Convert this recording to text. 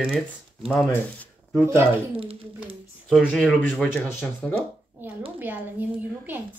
Mamy tutaj. Jaki mój ulubieniec? Co, już nie lubisz Wojciecha Szczęsnego? Ja lubię, ale nie mój ulubieniec.